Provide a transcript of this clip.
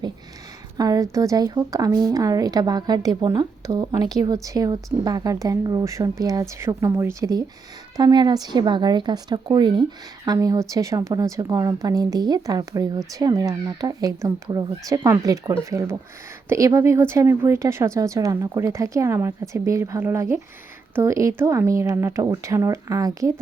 আর তো যাই হোক, আমি আর এটা বাগার দেব না। তো অনেকেই হচ্ছে বাগার দেন রসুন, পেঁয়াজ, শুকনো মরিচ দিয়ে। তো আমি আর আজকে বাগারের কাজটা করিনি। আমি হচ্ছে সম্পূর্ণ হচ্ছে গরম পানি দিয়ে তারপরে হচ্ছে আমি রান্নাটা একদম পুরো হচ্ছে কমপ্লিট করে ফেলবো। তো এভাবেই হচ্ছে আমি ভুঁড়িটা সচরাচর রান্না করে থাকি আর আমার কাছে বেশ ভালো লাগে। তো এই তো আমি রান্নাটা উঠানোর আগে।